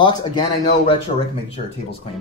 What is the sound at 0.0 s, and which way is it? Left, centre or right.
Speech, centre.